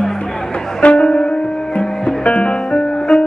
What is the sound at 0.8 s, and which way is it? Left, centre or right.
Music, left.